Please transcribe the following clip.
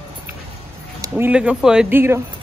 We looking for Adita.